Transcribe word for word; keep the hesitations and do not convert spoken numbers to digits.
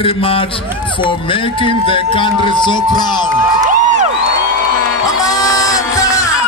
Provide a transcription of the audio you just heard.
Much for making the country so proud. Amandla!